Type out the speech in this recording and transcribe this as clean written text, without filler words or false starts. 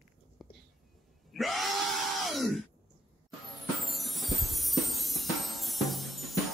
No!